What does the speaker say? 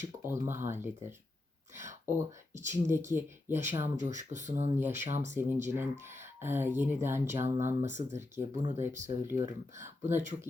Olma halidir. O içindeki yaşam coşkusunun, yaşam sevincinin yeniden canlanmasıdır ki bunu da hep söylüyorum. Buna çok